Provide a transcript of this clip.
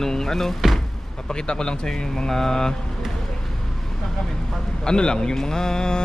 Nung ano, papakita ko lang sa inyo yung mga ano lang, yung mga